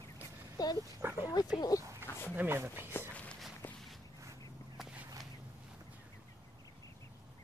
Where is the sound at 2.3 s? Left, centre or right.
Right.